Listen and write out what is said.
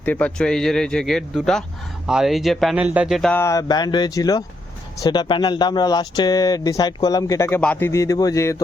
দেখতে পাচ্ছ এই যে রয়েছে গেট দুটা, আর এই যে প্যানেলটা যেটা ব্যান্ড হয়েছিল সেটা প্যানেলটা আমরা লাস্টে ডিসাইড করলাম কি এটাকে বাতি দিয়ে দেবো, যেহেতু।